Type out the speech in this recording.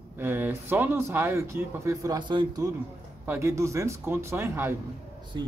Só nos raios aqui, pra perfuração e tudo, paguei 200 conto só em raio, mano. Sim.